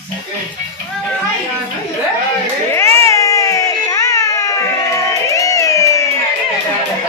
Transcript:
Yay! Kai!